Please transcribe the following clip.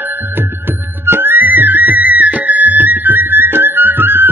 (no speech)